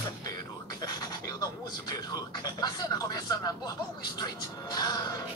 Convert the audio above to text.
Peruca. Eu não uso peruca. A cena começa na Bourbon Street.